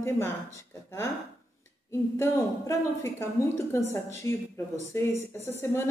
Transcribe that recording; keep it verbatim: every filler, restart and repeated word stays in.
Matemática, tá? Então, para não ficar muito cansativo para vocês, essa semana